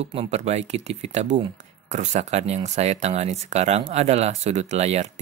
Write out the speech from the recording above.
Memperbaiki TV tabung. Kerusakan yang saya tangani sekarang adalah sudut layar.